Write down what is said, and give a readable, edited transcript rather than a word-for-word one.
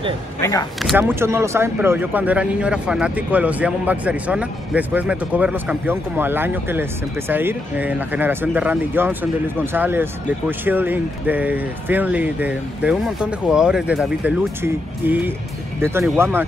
Venga. Quizá muchos no lo saben, pero yo cuando era niño era fanático de los Diamondbacks de Arizona. Después me tocó verlos campeón como al año que les empecé a ir, en la generación de Randy Johnson, de Luis González, de Curt Schilling, de Finley, de un montón de jugadores, de David Dellucci y de Tony Womack.